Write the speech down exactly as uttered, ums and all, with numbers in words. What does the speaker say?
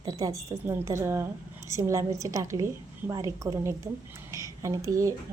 तर त्याच्यातच नंतर शिमला मिरची टाकली बारीक करून एकदम आणि ती.